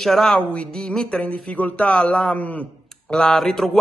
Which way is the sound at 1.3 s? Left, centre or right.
Left.